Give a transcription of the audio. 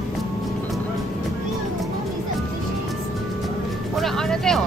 これあれだよ。